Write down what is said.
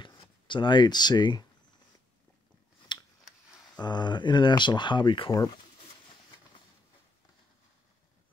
It's an IHC. International Hobby Corp.